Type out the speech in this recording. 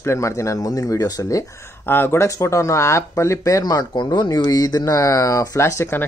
Explain ಮಾಡ್ತೀನಿ ನಾನು ಮುಂದಿನ ವೀಡಿಯೋಸಲ್ಲಿ. ಗೋಡಾಕ್ಸ್ ಫೋಟೋ ಅನ್ನೋ ಆ್ಯಪಲ್ಲಿ ಪೇರ್ ಮಾಡಿಕೊಂಡು ನೀವು ಇದನ್ನ ಫ್ಲ್ಯಾಶ್ ಕನೆಕ್ಟ್.